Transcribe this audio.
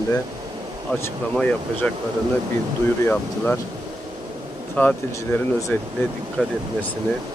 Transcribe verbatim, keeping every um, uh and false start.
Açıklama yapacaklarını bir duyuru yaptılar. Tatilcilerin özellikle dikkat etmesini.